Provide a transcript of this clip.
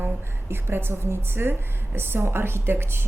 Ich pracownicy są architekci.